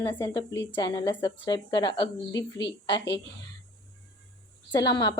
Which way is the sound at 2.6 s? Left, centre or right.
Left.